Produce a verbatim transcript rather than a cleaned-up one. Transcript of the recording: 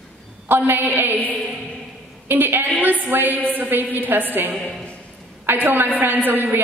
On May eighth, in the endless waves of A P testing, I told my friends Olivia.